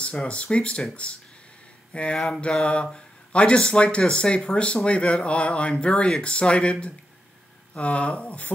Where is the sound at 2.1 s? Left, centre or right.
Centre.